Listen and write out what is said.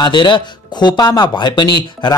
बाँधेर खोपामा भए पनि।